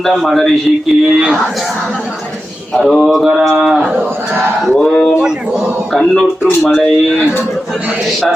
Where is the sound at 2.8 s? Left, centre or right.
Centre.